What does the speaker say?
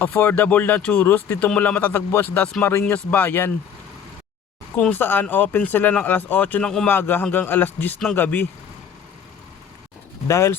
Affordable na churros, dito mo lang matatagpuan sa Dasmariñas Bayan, kung saan open sila ng alas 8 ng umaga hanggang alas 10 ng gabi. Dahil